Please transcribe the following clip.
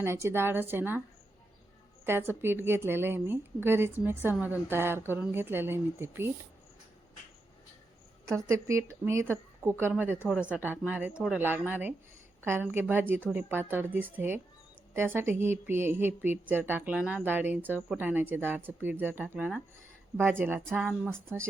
फुटाण्याची डाळच आहे ना, त्याचं पीठ घेतलेलं आहे मी. घरीच मिक्सरमधून तयार करून घेतलेलं आहे मी ते पीठ. तर ते पीठ मी इथं कुकरमध्ये थोडंसं टाकणार आहे, थोडं लागणार आहे, कारण की भाजी थोडी पातळ दिसते. त्यासाठी हे पीठ जर टाकलं ना, डाळींचं फुटाण्याची डाळचं पीठ जर टाकलं ना, भाजीला छान मस्त अशी.